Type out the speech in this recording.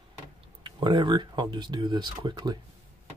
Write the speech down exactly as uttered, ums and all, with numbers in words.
Whatever, I'll just do this quickly.